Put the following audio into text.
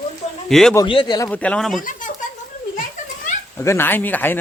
हे बघूया त्याला, त्याला म्हणा बघ. अगं नाही, मी आहे ना.